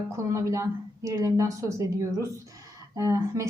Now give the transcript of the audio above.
Kullanabilen birilerinden söz ediyoruz.